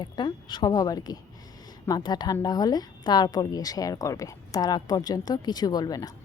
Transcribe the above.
একটা স্বভাব আর কি। মাথা ঠান্ডা হলে তারপর গিয়ে শেয়ার করবে, তার আগ পর্যন্ত কিছু বলবে না।